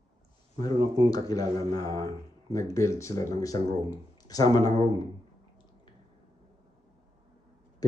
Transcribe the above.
Mayroon akong kakilala na nag-build sila ng isang room. Kasama ng room.